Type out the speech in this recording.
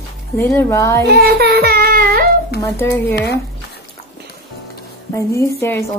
Little rice, matar here. My niece there is